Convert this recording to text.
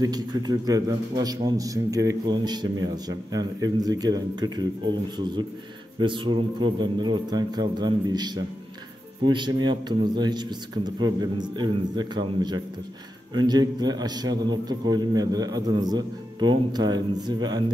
Kötülüklerden ulaşmanız için gerekli olan işlemi yazacağım. Yani evinize gelen kötülük, olumsuzluk ve sorun problemleri ortadan kaldıran bir işlem. Bu işlemi yaptığımızda hiçbir sıkıntı probleminiz evinizde kalmayacaktır. Öncelikle aşağıda nokta koyduğum yerlere adınızı, doğum tarihinizi ve anne